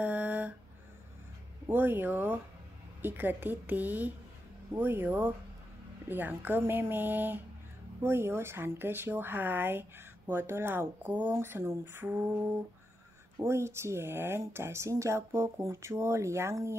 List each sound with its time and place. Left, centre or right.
0.0 s a sound: right
1.7 s speech: right
11.3 s speech: right
13.4 s speech: right